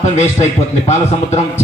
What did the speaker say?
Waste అయిపోతుంది. పాలసముద్రం.